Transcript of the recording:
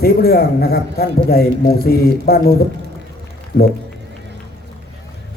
ศรีเรืองนะครับ ท่านผู้ใหญ่หมู่4บ้านโนน หลบ